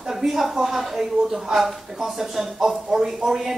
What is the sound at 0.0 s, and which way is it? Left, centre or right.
Speech, centre.